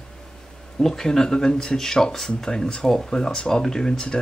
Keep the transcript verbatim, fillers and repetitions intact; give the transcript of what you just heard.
Looking at the vintage shops and things. Hopefully that's what I'll be doing today.